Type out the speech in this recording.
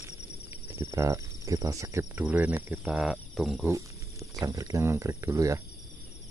Kita skip dulu ini, kita tunggu jangkriknya ngangkrik dulu ya.